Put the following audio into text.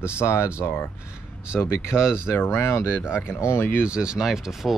the sides are. So because they're rounded, I can only use this knife to full